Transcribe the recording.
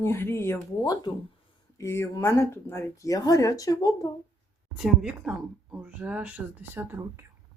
Гріє воду, і в мене тут навіть є гаряча вода. Цим вікнам вже 60 років.